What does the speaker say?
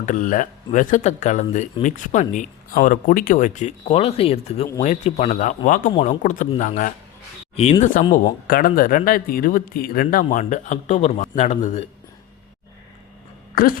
பாட்டிலில் விஷத்தை கலந்து மிக்ஸ் பண்ணி அவரை குடிக்க வச்சு கொலை செய்யறதுக்கு முயற்சி பண்ணதாக வாக்குமூலம் கொடுத்துருந்தாங்க. இந்த சம்பவம் கடந்த 2022ஆம் ஆண்டு அக்டோபர் மாதம் நடந்தது. கிறிஸ்.